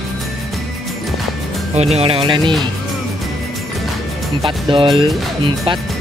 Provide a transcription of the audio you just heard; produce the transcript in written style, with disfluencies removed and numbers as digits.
Oh, ini oleh-oleh nih. 4.